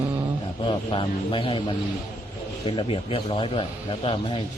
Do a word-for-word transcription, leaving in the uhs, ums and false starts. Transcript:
อ่าเพื่อความไม่ให้มัน เป็นระเบียบเรียบร้อยด้วย แล้วก็ไม่ให้